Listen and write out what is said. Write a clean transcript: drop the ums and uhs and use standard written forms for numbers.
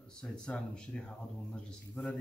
السيد سالم شريحة عضو المجلس البلدي.